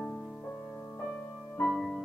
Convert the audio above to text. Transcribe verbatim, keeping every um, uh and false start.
(no speech)